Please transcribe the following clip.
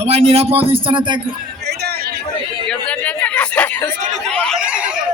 সবাই নিরাপদ স্থানে।